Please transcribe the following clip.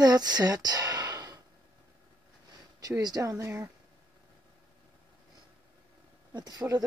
That's it. Chewie's down there at the foot of the